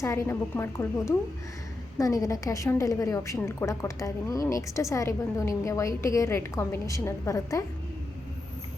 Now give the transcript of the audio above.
ಸ್ಯಾರಿನ book ಮಾಡ್ಕೊಳ್ಬೋದು. ನಾನು ಇದನ್ನು cash on delivery ಆಪ್ಷನಲ್ಲಿ ಕೂಡ ಕೊಡ್ತಾ ಇದ್ದೀನಿ. ನೆಕ್ಸ್ಟ್ ಸ್ಯಾರಿ ಬಂದು ನಿಮಗೆ ವೈಟಿಗೆ ರೆಡ್ ಕಾಂಬಿನೇಷನಲ್ಲಿ ಬರುತ್ತೆ.